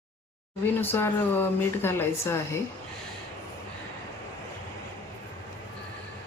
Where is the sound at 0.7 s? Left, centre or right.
Centre.